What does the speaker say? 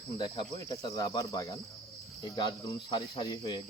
এখন দেখাবো, এটা একটা রাবার বাগান। এই গাছগুলো সারি সারি হয়ে।